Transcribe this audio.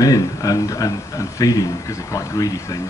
In and feeding them, because they're quite greedy things.